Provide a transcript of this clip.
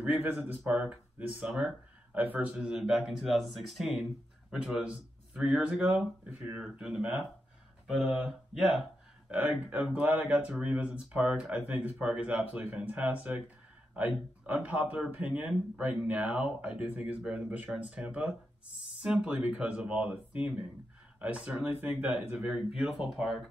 Revisit this park this summer. I first visited back in 2016, which was 3 years ago, if you're doing the math. But yeah, I'm glad I got to revisit this park. I think this park is absolutely fantastic. Unpopular opinion, right now, I do think it's better than Busch Gardens Tampa, simply because of all the theming. I certainly think that it's a very beautiful park.